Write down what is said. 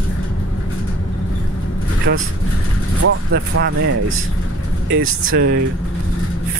Because what the plan is, is to